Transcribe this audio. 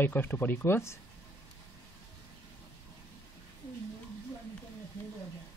Equals to 4 equals.